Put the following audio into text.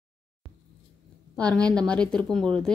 பாருங்கள், இந்த மாதிரி திருப்பும் பொழுது.